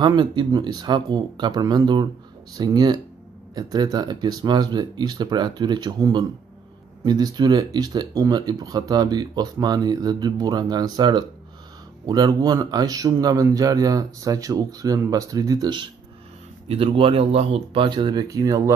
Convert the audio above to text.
Muhammed ibn Ishaku ka përmendur se 1/3 e pjesëmarrësve ishte prej atyre që humbën. Midis tyre ishte Umer ibn Khatabi, Othmani dhe dy burra nga Ansarët. U larguan aq shumë nga vendngjarja saqë u kthyen mbas 3 ditësh. I dërguari i Allahut, paqja dhe bekimi i Allahut.